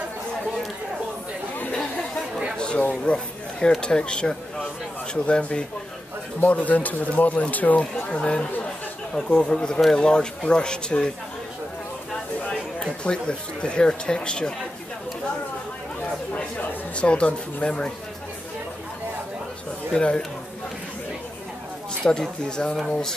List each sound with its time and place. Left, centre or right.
3.1 s speech: centre
6.4 s speech: left
7.8 s speech: centre
13.0 s speech: centre
16.3 s speech: left
19.9 s speech: left
22.0 s speech: centre